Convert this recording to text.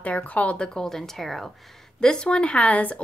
They're called the Golden Tarot. This one has